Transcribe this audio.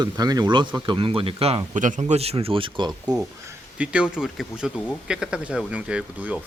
당연히 올라올 수밖에 없는 거니까 그 점 참고해 주시면 좋으실 것 같고, 뒷대우 쪽 이렇게 보셔도 깨끗하게 잘 운영되어 있고 누유.